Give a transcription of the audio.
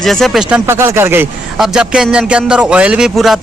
जैसे पिस्टन पकड़ कर गई। अब जबकि इंजन के अंदर ऑयल भी पूरा।